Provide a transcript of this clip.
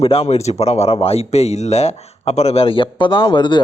விடாமுயற்சி படம் வர வாய்ப்பே இல்லை. அப்புறம் வேறு எப்போ தான் வருது?